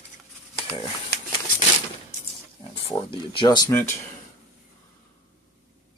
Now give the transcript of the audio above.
Okay. And for the adjustment,